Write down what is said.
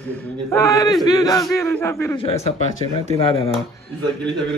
Ah, eles viram, já viram já essa parte aí, mas não tem nada não. Isso aqui eles já viram.